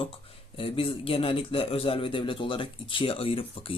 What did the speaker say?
Biz genellikle özel ve devlet olarak ikiye ayırıp bakacağız.